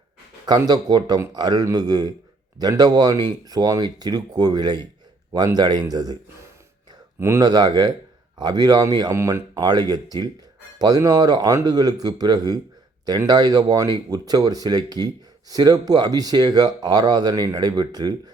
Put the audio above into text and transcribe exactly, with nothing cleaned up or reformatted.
கந்தக்கோட்டம் அருள்மிகு தண்டபாணி சுவாமி திருக்கோவிலை வந்தடைந்தது. முன்னதாக அபிராமி அம்மன் ஆலயத்தில் பதினாறு ஆண்டுகளுக்கு பிறகு தண்டாயுதபாணி உற்சவர் சிலைக்கு சிறப்பு அபிஷேக ஆராதனை நடைபெற்று.